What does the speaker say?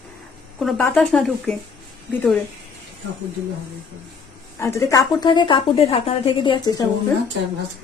কোনো বাতাস না ঢুকে ভিতরে। কাপড় দিলে হবে। আর যদি কাপড় থাকে কাপড় দিয়ে ঢাকনাটা ঢেকে দেওয়ার চেষ্টা করবেন।